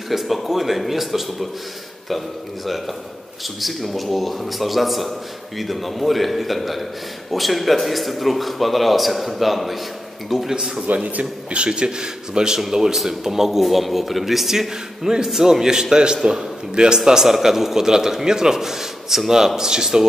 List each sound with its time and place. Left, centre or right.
0.1 s speech: centre
10.9 s a man's voice: right
11.5 s a man's voice: right
12.7 s a man's voice: centre
17.3 s a man's voice: centre